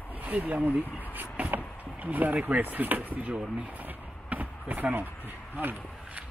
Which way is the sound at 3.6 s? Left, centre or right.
Right.